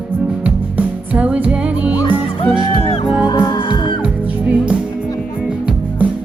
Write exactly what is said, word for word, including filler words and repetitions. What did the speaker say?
Cały dzień i noc ktoś puka do twych drzwi.